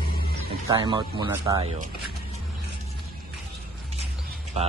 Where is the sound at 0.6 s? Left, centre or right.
Centre.